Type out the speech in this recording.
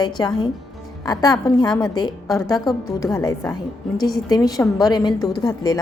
आहे. आता आपण ह्यामध्ये अर्धा कप दूध घालायचं आहे, म्हणजे इथे मी 100 ml दूध घातलेलं.